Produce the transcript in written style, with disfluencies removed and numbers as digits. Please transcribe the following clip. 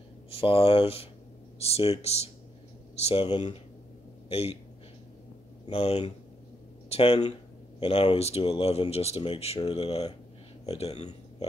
5, 6, 7, 8, 9, 10, and I always do 11 just to make sure that I didn't.